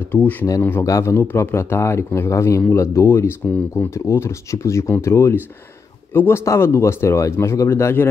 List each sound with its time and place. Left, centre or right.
0.1 s speech: left
0.8 s speech: left
1.1 s speech: left